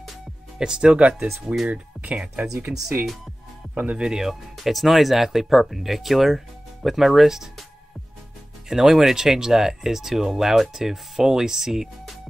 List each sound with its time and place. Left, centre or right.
0.6 s speech: centre
1.3 s speech: centre
1.7 s speech: right
3.7 s speech: right
4.0 s speech: centre
8.6 s speech: centre